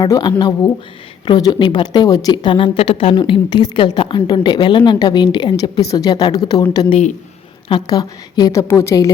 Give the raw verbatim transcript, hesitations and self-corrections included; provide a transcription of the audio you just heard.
అన్నావు. రోజు నీ భర్తే వచ్చి తనంతట తాను నేను తీసుకెళ్తా అంటుంటే వెళ్ళనంటావేంటి అని చెప్పి సుజాత అడుగుతూ ఉంటుంది. అక్క, ఏ తప్పు చేయలేదు.